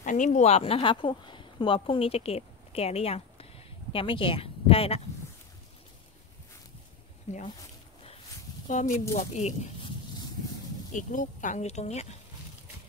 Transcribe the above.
อันนี้บวบนะคะบวบพรุ่งนี้จะเก็บแก่หรือยัง ยังไม่แก่ใกล้ละ เดี๋ยว ก็มีบวบอีกลูกฝังอยู่ตรงเนี้ย